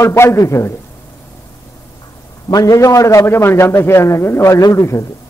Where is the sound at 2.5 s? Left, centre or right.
Left.